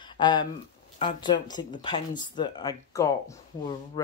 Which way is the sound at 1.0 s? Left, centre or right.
Centre.